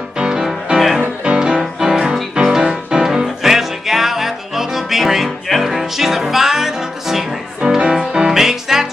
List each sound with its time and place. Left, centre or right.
0.2 s music: centre